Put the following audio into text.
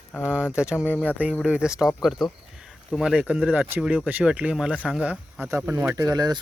त्याच्यामुळे मी आता ही व्हिडिओ इथे स्टॉप करतो. तुम्हाला एकंदरीत आजची व्हिडिओ कशी वाटली मला सांगा. आता आपण वाटे घालायला.